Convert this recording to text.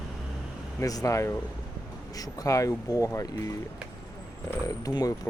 Не знаю, шукаю Бога і думаю про.